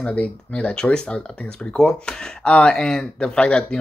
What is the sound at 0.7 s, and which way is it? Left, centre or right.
Speech, centre.